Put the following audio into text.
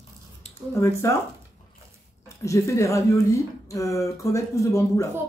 Avec ça, j'ai fait des raviolis crevettes pousses de bambou là.